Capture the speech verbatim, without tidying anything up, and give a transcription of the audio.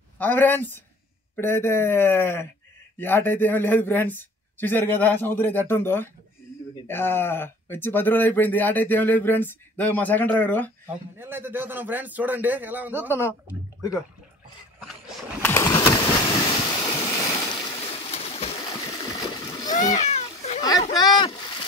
Hi friends, ఇప్పుడైతే యాట అయితే ఏం లేదు ఫ్రెండ్స్. చూశారు కదా సముద్రం అయితే ఎట్టుందో. వచ్చి పది రోజులు అయిపోయింది, యాట అయితే ఏం లేదు ఫ్రెండ్స్. ఇదో మా సెకండ్ డ్రైవరు. నీళ్ళు అయితే దిగుతున్నాం ఫ్రెండ్స్, చూడండి ఎలా ఉందో. ఇదిగో.